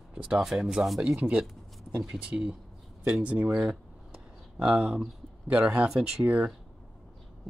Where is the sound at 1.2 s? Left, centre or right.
Centre.